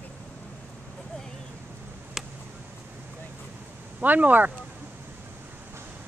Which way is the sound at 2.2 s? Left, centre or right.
Centre.